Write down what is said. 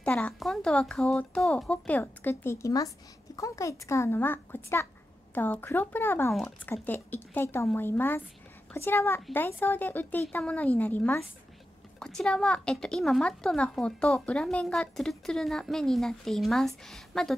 たら今度は顔とほっぺを作っていきます。で、今回使うのはこちら、黒プラバンを使っていきたいと思います。こちらはダイソーで売っていたものになります。こちらは、今マットな方と裏面がツルツルな面になっています。ど